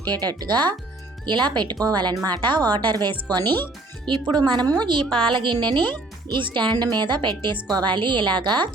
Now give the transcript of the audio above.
పెట్టేటట్టుగా ఇలా పెట్టుకోవాలన్నమాట. వాటర్ వేసుకొని ఇప్పుడు మనము ఈ పాల గిన్నెని ఈ స్టాండ్ మీద పెట్టేసుకోవాలి ఇలాగా.